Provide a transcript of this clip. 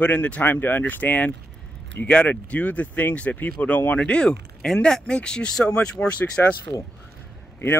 Put in the time to understand. You got to do the things that people don't want to do. And that makes you so much more successful.